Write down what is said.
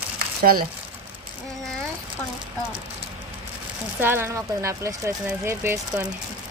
చాలే. నేను వేసుకుంటాను. చాలు మాకు నా ప్లేస్ వచ్చిన సేపు వేసుకొని.